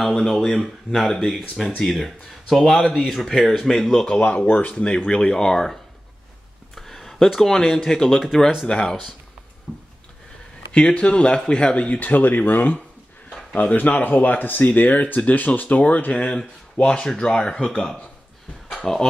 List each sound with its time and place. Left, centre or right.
0.0 s speech: centre
2.6 s speech: centre
4.5 s speech: left; by 5.8 s centre
6.7 s a sound: centre
7.3 s speech: centre
9.7 s a sound: centre
10.7 s speech: left
12.0 s speech: left
16.7 s speech: left
18.8 s speech: centre